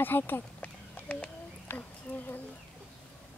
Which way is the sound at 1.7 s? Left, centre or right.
Left.